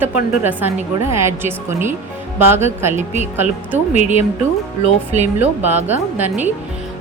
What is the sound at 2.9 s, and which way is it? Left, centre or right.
Speech, right.